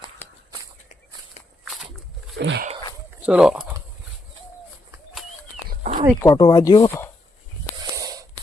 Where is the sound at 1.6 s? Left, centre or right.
Centre.